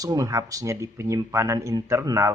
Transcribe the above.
Menghapusnya di penyimpanan internal.